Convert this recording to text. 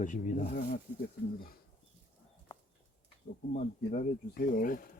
것입니다. 영상 하나 찍겠습니다. 조금만 기다려 주세요.